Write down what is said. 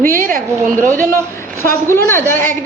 ধুয়েই রাখবো বন্ধুরা, ওই জন্য সবগুলো না যারা এক।